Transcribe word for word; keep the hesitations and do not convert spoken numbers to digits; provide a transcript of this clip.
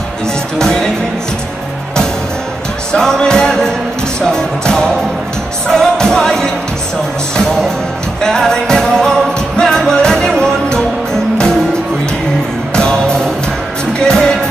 Is this the way it is? Some yelling, some tall, some quiet, some small. Yeah, they never own man, but anyone no can do for you, no. To get.